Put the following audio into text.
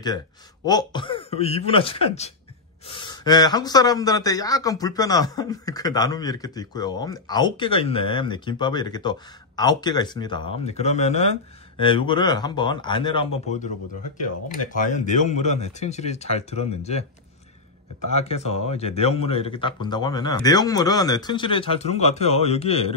이게 이분하지가 않지. 예, 한국 사람들한테 약간 불편한 그 나눔이 이렇게 또 있고요. 9개가 있네. 네, 김밥에 이렇게 또 9개가 있습니다. 네, 그러면은 예, 요거를 한번 안에를 한번 보여드려 보도록 할게요. 네, 과연 내용물은 튼실히 잘 들었는지 딱 해서 이제 내용물을 이렇게 딱 본다고 하면은 내용물은 튼실히 잘 들은 것 같아요. 여기.